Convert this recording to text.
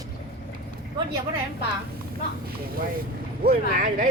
รถเหยียบบ่ได้มันป่าเนาะ ไว้โอ้ยหนาอยู่ได้